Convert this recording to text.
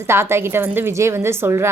தாத்தா கிட்ட வந்து விஜய் வந்து சொல்கிறாங்க.